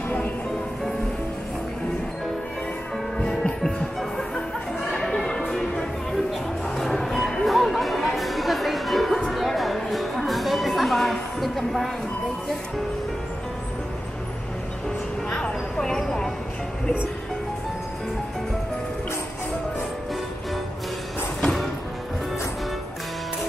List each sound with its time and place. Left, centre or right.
3.2 s music: centre
4.9 s music: centre
15.2 s a sound: centre